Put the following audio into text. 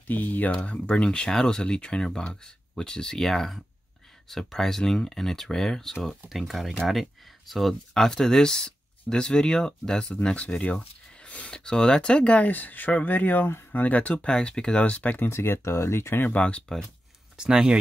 The Burning Shadows Elite Trainer box, which is, yeah, surprisingly, and it's rare, so thank God I got it. So after this video, that's the next video. So that's it, guys. Short video. I only got 2 packs because I was expecting to get the Elite Trainer box, but it's not here.